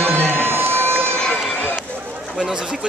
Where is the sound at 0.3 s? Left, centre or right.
Right.